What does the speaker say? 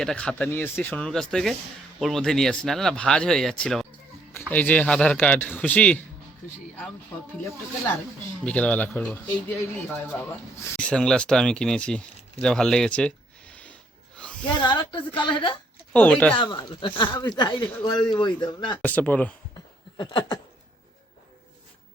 একটা খাতা নিয়ে এসেছি সোনুর কাছ থেকে, ওর মধ্যে নিয়ে এসেছি, না না ভাঁজ হয়ে যাচ্ছিল। এই যে আধার কার্ড, খুশি? খুশি আমি ফিল আপটা করলে আর খুশি। বিকেলবেলা করবো। এই দিয়ে হইলেই হয় বাবা। সানগ্লাসটা আমি কিনেছি, এটা ভালো লেগেছে। কেন আর একটা যে কালো এটা? ও, ওটা। আমার, আমি তাই ঘরে দিয়ে বইতাম না। গ্লাসটা পরো।